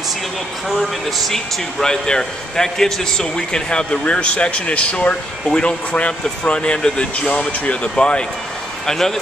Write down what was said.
See a little curve in the seat tube right there. That gives us so we can have the rear section is short, but we don't cramp the front end of the geometry of the bike. Another